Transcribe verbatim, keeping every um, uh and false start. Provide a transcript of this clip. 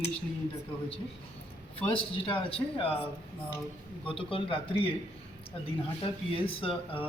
জিনিস নিয়ে ডাকা হয়েছে। ফার্স্ট যেটা আছে, আহ, আহ, গতকাল রাত্রিয়ে দিনহাটা পিএস।